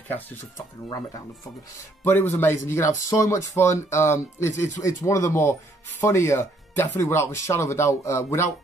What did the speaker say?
Just to fucking ram it down the fucking. But it was amazing. You can have so much fun. It's one of the more funnier, definitely without a shadow of a doubt, without.